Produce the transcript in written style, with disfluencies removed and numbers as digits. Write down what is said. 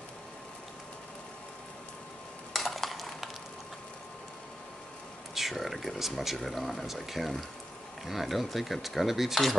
Try to get as much of it on as I can. And I don't think it's going to be too